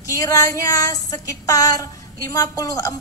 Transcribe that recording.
Kiranya sekitar 54